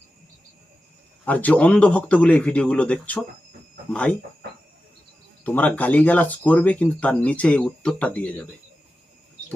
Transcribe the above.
আর যে অন্ধভক্তগুলো এই ভিডিওগুলো দেখছো, ভাই তোমরা গালিগালাজ করবে, কিন্তু তার নিচে এই উত্তরটা দিয়ে যাবে।